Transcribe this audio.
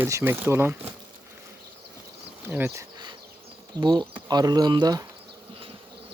Gelişmekte olan. Evet. Bu arılığımda.